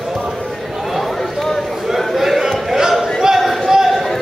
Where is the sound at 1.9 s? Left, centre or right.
Centre.